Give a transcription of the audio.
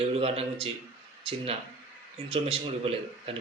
David Warner గురించి చిన్న information కూడా ఇవ్వలేదు. కానీ.